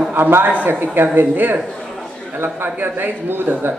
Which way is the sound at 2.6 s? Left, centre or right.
Right.